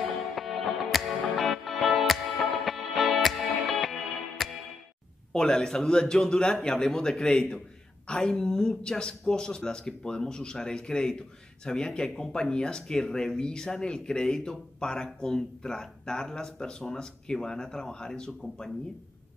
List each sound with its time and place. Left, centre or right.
0.4 s music: centre
5.3 s speech: centre